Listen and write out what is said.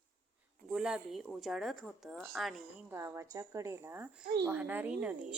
गुलाबी उजाडत होतं आणि गावाच्या कडेला वाहणारी नदी.